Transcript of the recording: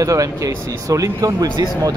MKC. So Lincoln with this model.